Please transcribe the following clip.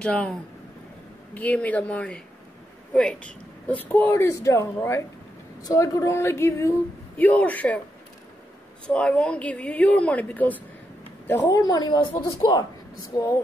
Down. Give me the money. Wait, the squad is down, right? So I could only give you your share. So I won't give you your money because the whole money was for the squad. The squad.